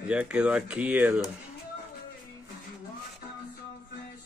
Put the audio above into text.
Ya quedó aquí el.